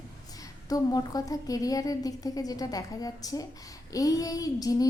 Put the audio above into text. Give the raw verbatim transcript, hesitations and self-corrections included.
তো মোট কথা, কেরিয়ারের দিক থেকে যেটা দেখা যাচ্ছে, এই এই জিনিস।